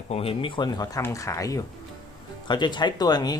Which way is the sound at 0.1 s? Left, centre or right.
Left.